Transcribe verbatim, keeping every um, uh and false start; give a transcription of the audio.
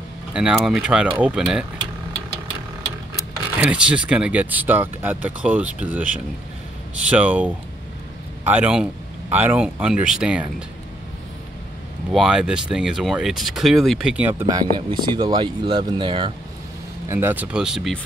And now let me try to open it, and it's just gonna get stuck at the closed position. So I don't, I don't understand why this thing isn't working. It's clearly picking up the magnet. We see the light eleven there, and that's supposed to be